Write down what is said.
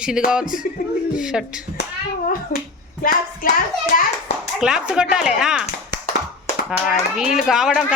కావచ్చు shirt. Claps, claps, claps. Claps కొట్టాలి. వీళ్ళు కావడం.